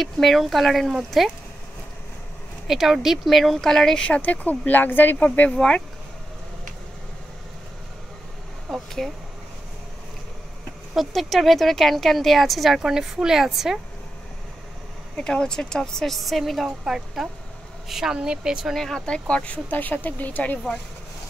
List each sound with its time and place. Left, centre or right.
0.0 s a woman's voice: centre
2.7 s a woman's voice: centre
4.0 s speech: left
8.6 s a sound: centre
11.0 s a woman's voice: centre
15.1 s a woman's voice: centre
18.7 s speech: centre; by 20.5 s left